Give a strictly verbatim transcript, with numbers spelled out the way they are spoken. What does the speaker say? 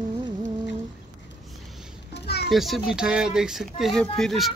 कैसे बिठाया देख सकते हैं। फिर इस।